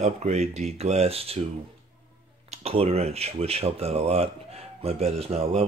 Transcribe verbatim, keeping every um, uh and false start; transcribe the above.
Upgrade the glass to quarter inch, which helped out a lot. My bed is now level.